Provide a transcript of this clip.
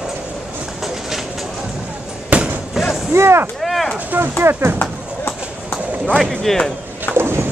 Yes! Yeah! Yeah! Go get it! Strike again.